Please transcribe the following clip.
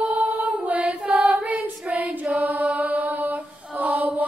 Wayfaring stranger, a